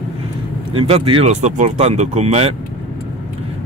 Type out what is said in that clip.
Infatti io lo sto portando con me.